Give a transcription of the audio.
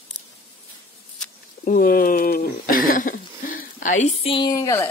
Uou! Aí sim, hein, galera.